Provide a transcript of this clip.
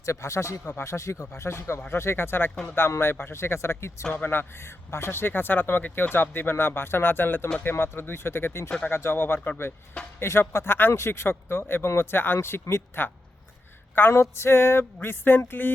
যে ভাষা শিখো, ভাষা শিখো, ভাষা শিখো, ভাষা শেখা ছাড়া কোনো দাম নাই, ভাষা শেখা ছাড়া কিচ্ছু হবে না, ভাষা শেখা ছাড়া তোমাকে কেউ জব দিবে না, ভাষা না জানলে তোমাকে মাত্র 200 থেকে 300 টাকা জব অফার করবে। এইসব কথা আংশিক সত্য এবং হচ্ছে আংশিক মিথ্যা। কারণ হচ্ছে রিসেন্টলি